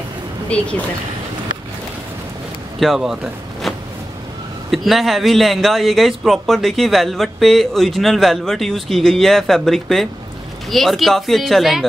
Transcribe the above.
देखिए सर, क्या बात है, इतना हैवी लहंगा। ये गाइस प्रॉपर देखिए वेलवेट पे, original velvet use की गई है फैब्रिक पे, और काफी अच्छा लहंगा।